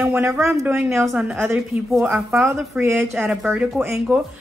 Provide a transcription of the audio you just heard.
And whenever I'm doing nails on other people, I file the free edge at a vertical angle.